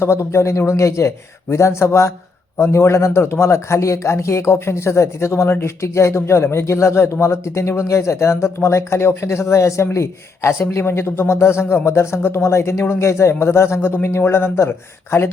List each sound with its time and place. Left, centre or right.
0.0 s speech: left